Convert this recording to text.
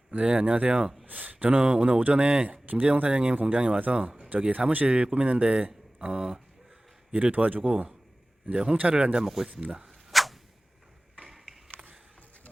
네, 안녕하세요. 저는 오늘 오전에 김재용 사장님 공장에 와서 저기 사무실 꾸미는데 일을 도와주고 이제 홍차를 한 잔 먹고 있습니다.